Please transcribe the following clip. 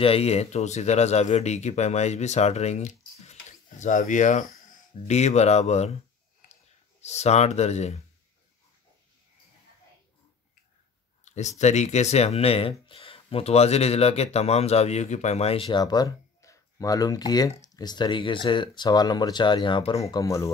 आई है तो उसी तरह ज़ाविया डी की पैमाइश भी 60 रहेंगी। ज़ाविया डी बराबर 60 दर्जे। इस तरीके से हमने मुतवाज़िल अज़ला के तमाम ज़ावियों की पैमाइश यहाँ पर मालूम की है। इस तरीके से सवाल नंबर 4 यहाँ पर मुकम्मल हुआ।